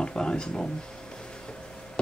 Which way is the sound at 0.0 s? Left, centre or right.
Left.